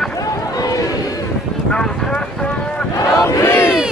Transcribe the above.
No justice. No peace.